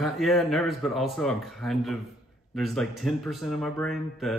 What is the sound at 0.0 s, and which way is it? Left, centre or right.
A man's voice, centre.